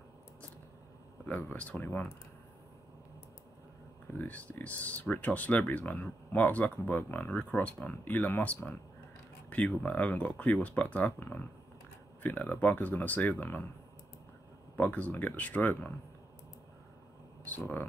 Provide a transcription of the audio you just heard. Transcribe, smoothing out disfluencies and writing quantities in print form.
11 verse 21. Because these rich ass celebrities, man. Mark Zuckerberg, man. Rick Ross, man. Elon Musk, man. People, man, haven't got a clue what's about to happen, man. Think that the bunker's gonna save them, man. The bunker's gonna get destroyed, man. So,